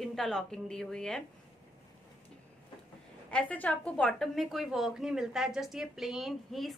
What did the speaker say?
Interlocking दी हुई है। ऐसे जो आपको बॉटम में कोई वर्क नहीं मिलता है, जस्ट ये प्लेन ही।